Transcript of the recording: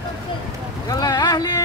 يلا يا أهلي.